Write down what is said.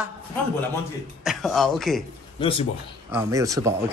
啊，OK。没有吃饱。啊，没有吃饱，OK。